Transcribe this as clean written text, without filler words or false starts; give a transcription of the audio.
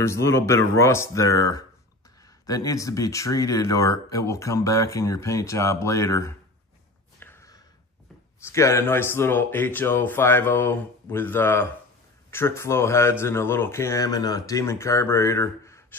There's a little bit of rust there that needs to be treated or it will come back in your paint job later. It's got a nice little HO50 with trick flow heads and a little cam and a Demon carburetor.